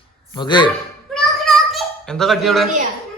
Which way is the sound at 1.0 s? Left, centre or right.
Centre.